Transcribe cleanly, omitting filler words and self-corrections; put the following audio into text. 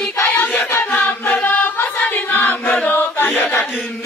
Kayo kite mapolo, kosani mapolo, kanena.